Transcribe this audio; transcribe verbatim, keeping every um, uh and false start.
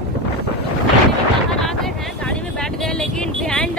बाहर आ गए हैं, गाड़ी में बैठ गए, लेकिन बिहाइंड।